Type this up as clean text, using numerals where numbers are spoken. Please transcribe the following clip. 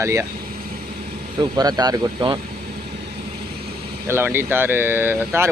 ஜாலியாக சூப்பராக தார் கொட்டும். எல்லா வண்டியும் தார்.